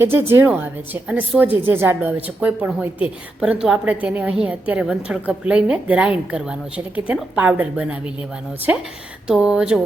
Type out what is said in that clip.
કે જે ઝીણો આવે છે અને સોજી જે જાડો આવે છે, કોઈ પણ હોય તે, પરંતુ આપણે તેને અહીં અત્યારે 1/3 કપ લઈને ગ્રાઇન્ડ કરવાનો છે, એટલે કે તેનો પાવડર બનાવી લેવાનો છે. તો જો.